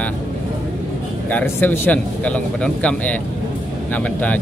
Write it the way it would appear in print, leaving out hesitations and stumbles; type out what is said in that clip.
Ka reservation ka long kaba donkam eh na bynta.